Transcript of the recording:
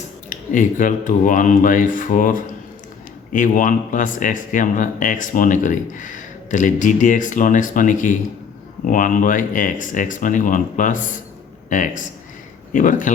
Equal to 1 by 4। এই one plus এক্সকে আমরা এক্স মনে করি, তাহলে ddx loan x মানে কি? One by x, x মানে one plus x. এবার খেয়াল।